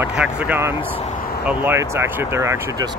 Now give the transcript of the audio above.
Like hexagons of lights. Actually, they're actually just